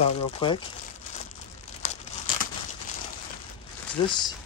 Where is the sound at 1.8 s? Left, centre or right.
Left.